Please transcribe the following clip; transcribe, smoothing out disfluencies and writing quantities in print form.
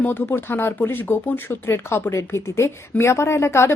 মধুপুর থানার পুলিশ গোপন সূত্রের খবরের ভিত্তিতে মিয়াপাড়া এলাকার